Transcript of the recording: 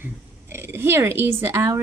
Here is our